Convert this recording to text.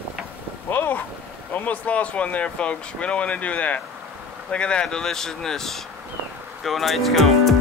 Whoa, almost lost one there, folks. We don't want to do that. Look at that deliciousness. Go Knights, go.